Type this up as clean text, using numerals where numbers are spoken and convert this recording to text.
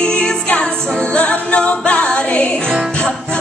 He's got to love nobody.